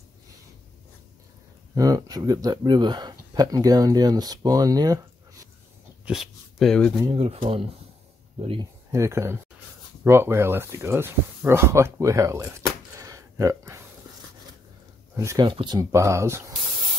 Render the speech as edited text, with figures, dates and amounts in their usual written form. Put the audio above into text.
Alright, so we've got that bit of a pattern going down the spine now. Just bear with me, I've got to find bloody hair comb. Right where I left it, guys. Right where I left it. Alright. I'm just going to put some bars.